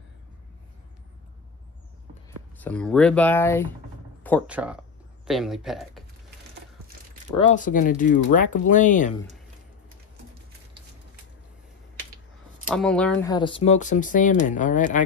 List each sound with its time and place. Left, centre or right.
2.5 s speech: centre
7.3 s speech: left
12.7 s speech: centre; by 15.0 s left